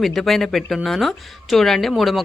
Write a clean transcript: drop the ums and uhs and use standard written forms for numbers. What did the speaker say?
మిద్దె పైన పెట్టున్నాను. చూడండి, 3.